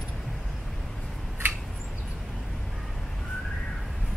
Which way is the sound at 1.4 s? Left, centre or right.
Right.